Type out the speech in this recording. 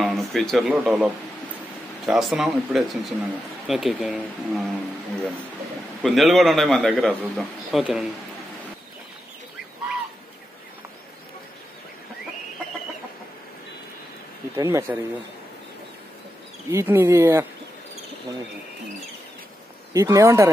ఫ్యూచర్లో డెవలప్ చేస్తున్నాం ఇప్పుడే చిన్న చిన్నగా. Okay okay. కుందేళ్ళు కూడా ఉన్నాయి మన దగ్గర, చూద్దాం. ఓకేనండి. ఈ ట్రెండ్ మేసారు ఇవి. వీటిని ఏమంటారు?